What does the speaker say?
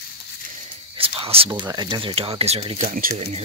It's possible that another dog has already gotten to it and